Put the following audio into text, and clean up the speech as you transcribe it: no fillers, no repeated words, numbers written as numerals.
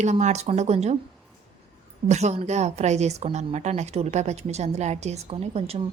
ఇలా మార్చకుండా కొంచెం బ్రౌన్గా ఫ్రై చేసుకోండి అనమాట. నెక్స్ట్ ఉల్లిపాయ పచ్చిమిర్చి అందులో యాడ్ చేసుకొని కొంచెం.